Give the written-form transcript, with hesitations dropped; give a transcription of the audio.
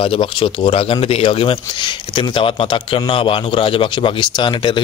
රාජපක්ෂව තෝරාගන්න. ඉතින් ඒ වගේම එතන තවත් මතක් කරනවා භානුක රාජපක්ෂ පාකිස්තානයට.